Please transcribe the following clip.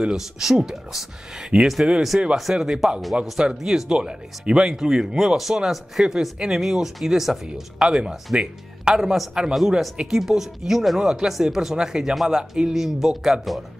De los shooters. Y este DLC va a ser de pago, va a costar $10 y va a incluir nuevas zonas, jefes, enemigos y desafíos, además de armas, armaduras, equipos y una nueva clase de personaje llamada el Invocador.